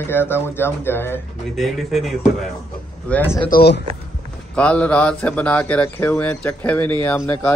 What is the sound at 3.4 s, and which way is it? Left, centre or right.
Speech, left.